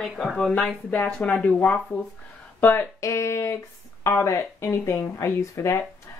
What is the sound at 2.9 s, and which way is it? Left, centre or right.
A woman's voice, left.